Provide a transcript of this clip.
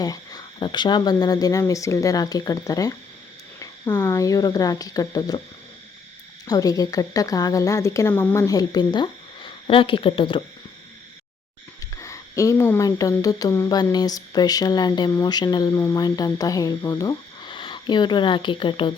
ರಕ್ಷಾಬಂಧನ ದಿನ ಮಿಸ್ ಇಲ್ಲದೆ ರಾಖಿ ಕಟ್ತಾರೆ. ಇವ್ರಿಗೆ ರಾಖಿ ಕಟ್ಟಿದ್ರು. ಅವರಿಗೆ ಕಟ್ಟೋಕ್ಕಾಗಲ್ಲ, ಅದಕ್ಕೆ ನಮ್ಮಮ್ಮನ ಹೆಲ್ಪಿಂದ ರಾಖಿ ಕಟ್ಟಿದ್ರು. ಈ ಮೂಮೆಂಟ್ ಒಂದು ತುಂಬಾ special and emotional moment ಅಂತ ಹೇಳ್ಬೋದು. ಇವರು ರಾಖಿ ಕಟ್ಟೋದು.